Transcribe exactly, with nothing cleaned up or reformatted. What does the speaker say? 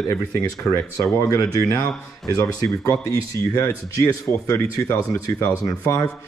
Everything is correct. So what I'm gonna do now is, obviously we've got the E C U here. It's a G S four thirty two thousand to two thousand and five.